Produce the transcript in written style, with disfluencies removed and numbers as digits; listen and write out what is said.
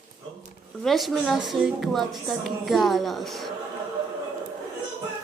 Weźmy na przykład taki galas.